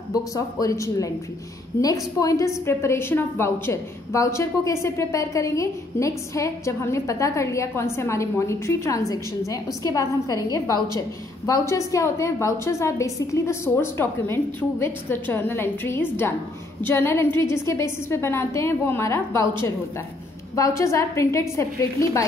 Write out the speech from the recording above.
Books of original entry. Next point is preparation of voucher. Voucher को कैसे prepare करेंगे? Next है, जब हमने पता कर लिया कौन से हमारे मॉनिटरी ट्रांजेक्शन्स हैं, उसके बाद हम करेंगे वाउचर। वाउचर्स क्या होते हैं? Vouchers are basically the source document through which the journal entry is done. Journal entry जिसके बेसिस पे बनाते हैं वो हमारा वाउचर होता है। Vouchers are printed separately by